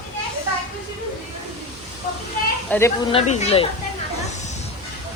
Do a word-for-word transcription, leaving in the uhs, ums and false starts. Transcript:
अरे, पूर्ण भिजलंय.